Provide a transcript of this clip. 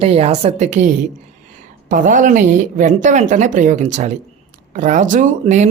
ఈ ఆసక్తికి పదాలని వెంట వెంటనే ప్రయోగించాలి. రాజు నేను.